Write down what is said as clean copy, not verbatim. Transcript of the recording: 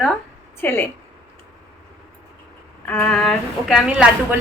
ছেলে, আর ওকে আমি লাড্ডু বলি।